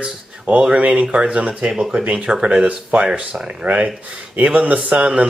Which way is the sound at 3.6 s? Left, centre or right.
Right.